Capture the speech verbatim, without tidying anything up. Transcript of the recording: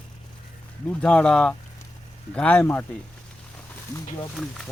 દુધાળા ગાય માટે. ઈ જો આપણી.